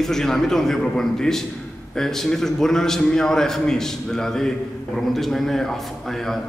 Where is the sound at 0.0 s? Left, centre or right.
Centre.